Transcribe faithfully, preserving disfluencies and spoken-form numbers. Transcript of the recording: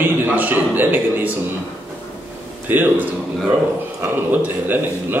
And shit. That nigga needs some pills to grow. I don't know what the hell that nigga do.